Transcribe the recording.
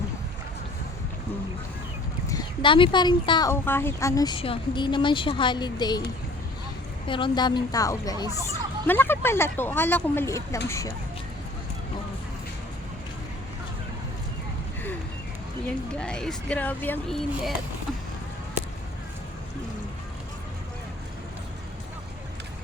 Dami pa rin tao kahit ano siya. Hindi naman siya holiday. Pero ang daming tao, guys. Malaki pala to. Akala ko maliit lang siya. Oh. Yan guys, grabe ang init.